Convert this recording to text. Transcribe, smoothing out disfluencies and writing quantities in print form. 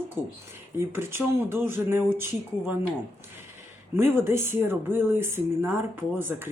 І причому дуже неочікувано. Ми в Одесі робили семінар по закритті.